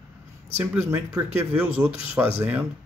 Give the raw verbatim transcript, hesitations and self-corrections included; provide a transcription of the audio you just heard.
Simplesmente porque vê os outros fazendo.